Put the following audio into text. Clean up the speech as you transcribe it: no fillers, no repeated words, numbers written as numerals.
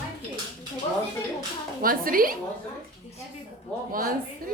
1 3? 1 3?